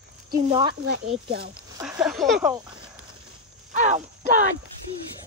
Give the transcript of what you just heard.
Do not let it go. Oh, God.